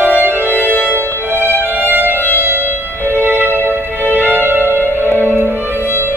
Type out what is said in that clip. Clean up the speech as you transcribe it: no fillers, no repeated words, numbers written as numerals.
(no speech)